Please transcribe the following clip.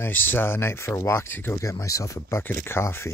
Nice night for a walk to go get myself a bucket of coffee.